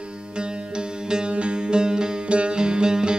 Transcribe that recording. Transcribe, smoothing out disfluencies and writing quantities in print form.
(no speech)